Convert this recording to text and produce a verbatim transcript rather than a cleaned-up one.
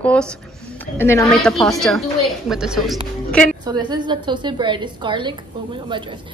And then I'll make the pasta with the toast. Okay. So this is the toasted bread. It's garlic. Oh my god, my dress.